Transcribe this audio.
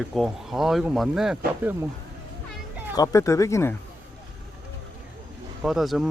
있고. 아, 이거 맞네. 카페 뭐 카페 대백이네. 바다 전망.